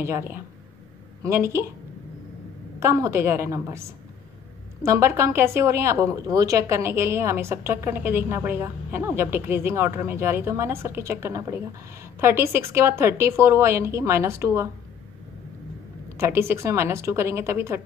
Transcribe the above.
जा रही है, यानी कि कम होते जा रहे हैं नंबर्स। नंबर कम कैसे हो रहे हैं वो चेक करने के लिए हमें सब्ट्रैक्ट करने के देखना पड़ेगा, है ना। जब डिक्रीजिंग ऑर्डर में जा रही है तो माइनस करके चेक करना पड़ेगा। 36 के बाद 34 हुआ, यानी कि -2 हुआ। 36 में -2 करेंगे तभी 30।